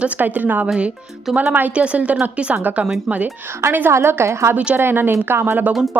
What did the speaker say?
काहीतरी नाव आहे, तुम्हाला माहिती असेल तर नक्की सांगा कमेंटमध्ये. आणि झालं काय, हा बिचारा आहे ना नेमका आम्हाला बघून.